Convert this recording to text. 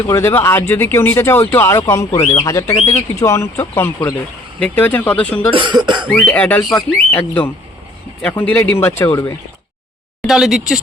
করে দেবে। আর যদি কেউ নিতে চাও একটু আরও কম করে দেবে, 1000 টাকা থেকে কিছু অংশ কম করে দেবে। দেখতে পাচ্ছেন কত সুন্দর ফুল অ্যাডাল্ট পাখি, একদম এখন দিলে ডিম বাচ্চা করবে। তাহলে দিচ্ছিস।